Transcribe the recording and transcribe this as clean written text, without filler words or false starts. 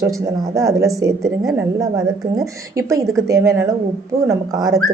வச்சுருந்தோம் அதை அதில் சேர்த்துடுங்க. நல்லா வதக்குங்க. இப்போ இதுக்கு தேவையான அளவு உப்பு, நம்ம காரத்துக்கு.